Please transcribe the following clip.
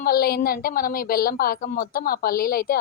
వల్ల ఏంటంటే మనం ఈ బెల్లం పాకం మొత్తం ఆ పల్లీలు అయితే.